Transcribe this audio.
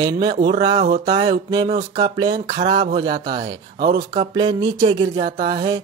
Plane में उड़ रहा होता है, उतने में उसका प्लेन खराब हो जाता है और उसका प्लेन नीचे गिर जाता है।